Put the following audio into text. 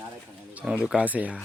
ကျွန်တော်တို့ကားဆရာ။